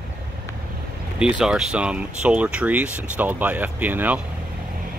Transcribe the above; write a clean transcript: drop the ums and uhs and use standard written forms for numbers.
These are some solar trees installed by FP&L.